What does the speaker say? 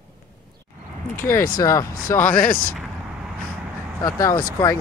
Okay, so saw this. Thought that was quite